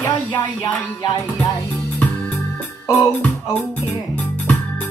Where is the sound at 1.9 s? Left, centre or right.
Left.